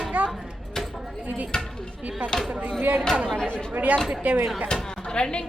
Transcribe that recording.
ఇది ఈ పద్ధతిలో ఈ వేడుక అనమాట, వడియాలు పెట్టే వేడుక. రన్నింగ్.